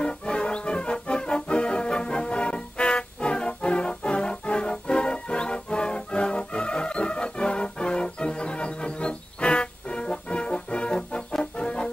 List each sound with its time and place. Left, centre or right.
0.0 s music: centre
11.3 s brass instrument: centre